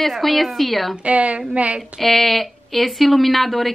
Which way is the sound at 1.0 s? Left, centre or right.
Right.